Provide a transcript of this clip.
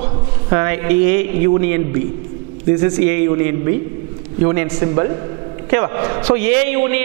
A union B. This is A union B, union symbol. ஓகேவா? So A union.